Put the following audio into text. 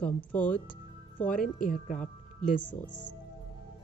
Comfort foreign aircraft lessors.